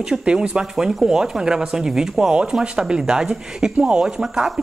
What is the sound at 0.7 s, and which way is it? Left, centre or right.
Speech, centre.